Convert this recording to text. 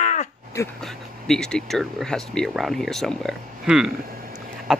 The extinct turtle has to be around here somewhere. I